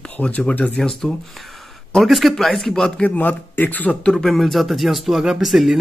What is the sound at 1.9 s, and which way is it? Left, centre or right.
Speech, centre.